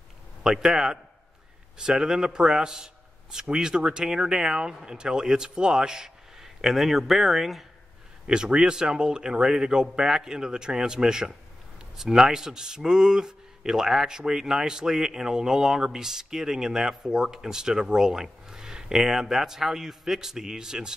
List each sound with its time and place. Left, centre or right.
0.4 s speech: centre
8.3 s speech: right